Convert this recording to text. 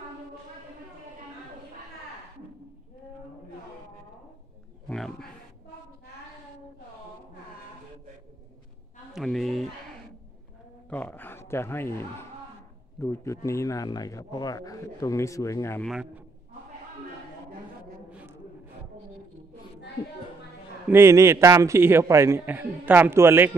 ครับ อันนี้ ก็จะให้ ดูจุดนี้นานหน่อยครับ เพราะว่าตรงนี้สวยงามมาก นี่ตามพี่เข้าไปนี่ตามตัวเล็ก